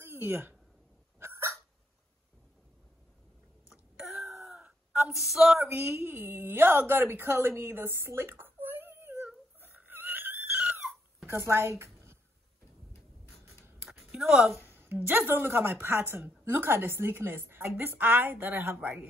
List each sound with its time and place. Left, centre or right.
0.0 s a sound: right
1.2 s dog: right
3.9 s a sound: centre
5.6 s a woman's voice: right
9.6 s a sound: right
11.2 s speech: right
14.2 s a woman's voice: centre
14.6 s a woman's voice: right
17.9 s a woman's voice: right
18.8 s speech: right